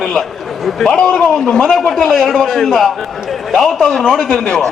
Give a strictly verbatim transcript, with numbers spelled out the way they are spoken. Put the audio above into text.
ಇಲ್ಲ. ಬಡವರಿಗೆ ಒಂದು ಮನೆ ಕೊಟ್ಟಿಲ್ಲ ಎರಡು ವರ್ಷದಿಂದ. ಯಾವತ್ತಾದ್ರೂ ನೋಡಿದ್ದೀರಿ ನೀವು?